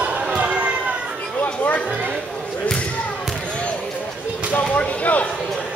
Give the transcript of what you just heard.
Go on, Morgan. Go, Morgan, go.